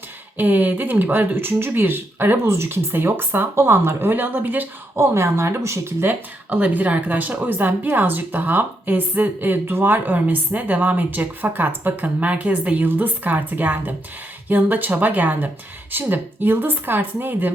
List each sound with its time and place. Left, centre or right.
0.3 s speech: right
2.4 s speech: right
4.9 s speech: right
6.0 s speech: right